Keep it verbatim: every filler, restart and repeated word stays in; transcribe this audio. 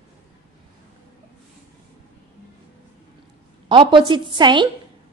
Opposite sign.